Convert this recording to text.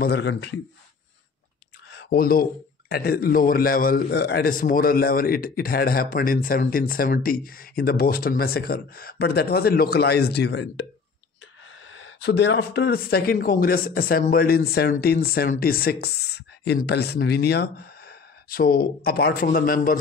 Mother country. Although at a lower level, at a smaller level, it had happened in 1770 in the Boston Massacre, but that was a localized event. So thereafter, Second Congress assembled in 1776 in Pennsylvania. So apart from the members